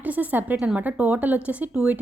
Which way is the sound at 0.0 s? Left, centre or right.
Right.